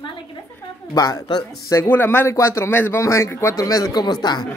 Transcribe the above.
Va, entonces, según la madre, 4 meses. Vamos a ver que 4 meses cómo está.